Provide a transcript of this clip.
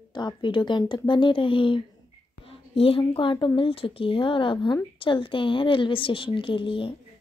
तो आप वीडियो के एंड तक बने रहें। ये हमको ऑटो मिल चुकी है और अब हम चलते हैं रेलवे स्टेशन के लिए।